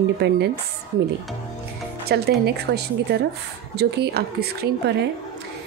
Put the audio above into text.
Independence मिली। चलते हैं next question की तरफ, जो कि आपकी स्क्रीन पर है।